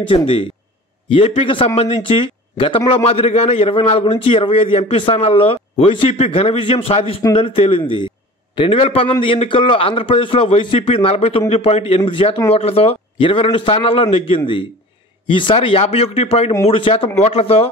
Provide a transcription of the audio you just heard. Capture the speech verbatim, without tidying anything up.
ఏపీకి సంబంధించి గతంలో మాదిరిగానే ఇరవై నాలుగు నుంచి ఇరవై ఐదు ఎంపీ స్థానాల్లో వైసీపీ ఘన విజయం సాధిస్తుందని తేలింది. రెండు వేల పంతొమ్మిది ఎన్నికల్లో ఆంధ్రప్రదేశ్లో వైసీపీ నలభై తొమ్మిది పాయింట్ ఎనిమిది శాతం ఓట్లతో ఇరవై రెండు స్థానాల్లో నెగ్గింది. ఈసారి యాభై ఒకటి పాయింట్ మూడు శాతం ఓట్లతో